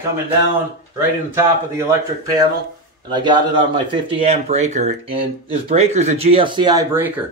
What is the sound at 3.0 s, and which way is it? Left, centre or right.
Speech, centre.